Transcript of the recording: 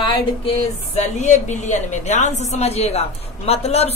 के जलीय विलयन में, ध्यान से समझिएगा, मतलब।